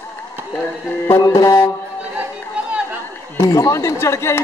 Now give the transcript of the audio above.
15-20। चढ़ के।